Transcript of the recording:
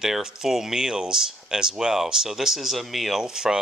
Their full meals as well. So this is a meal from